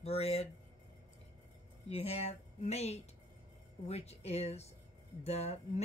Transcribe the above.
Bread. You have meat, which is the